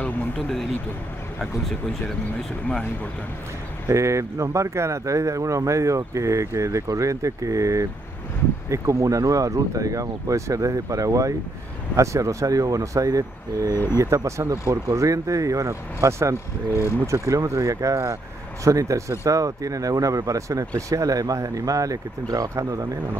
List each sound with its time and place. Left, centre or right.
3.9 s speech: right